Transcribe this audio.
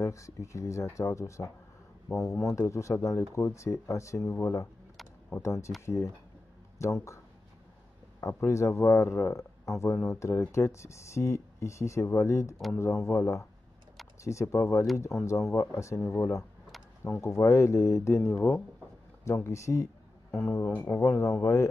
Utilisateur, tout ça. Bon, on vous montre tout ça dans le code, c'est à ce niveau-là, authentifié. Donc, après avoir envoyé notre requête, si ici c'est valide, on nous envoie là. Si c'est pas valide, on nous envoie à ce niveau-là. Donc, vous voyez les deux niveaux. Donc ici, on va nous envoyer.